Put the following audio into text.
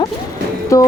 তো।